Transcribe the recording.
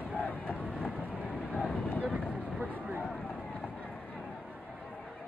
Quick screen.